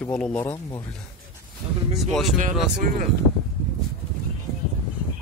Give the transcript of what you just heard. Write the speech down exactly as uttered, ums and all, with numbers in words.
Ballonlar ham bor edi. Сплошной краска urildi.